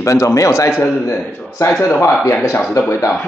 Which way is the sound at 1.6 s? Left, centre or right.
Left.